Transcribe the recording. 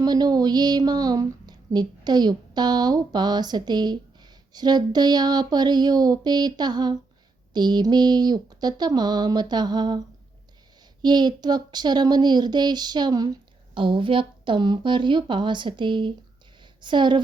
मनो ये मां नित्ययुक्ता उपासते, श्रद्धया पर्योपेताः ते मे युक्ततमा मताः। ये त्वक्षरमनिर्देश्यम् अव्यक्तं पर्युपासते।